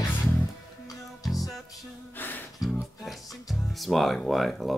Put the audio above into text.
Smiling away, I love.